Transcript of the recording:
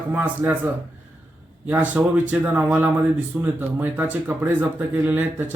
जखमा असल्याचं या शवविच्छेदन अहवालामध्ये दिसून येतं. मयताचे कपडे जप्त केलेले आहेत. त्याच्या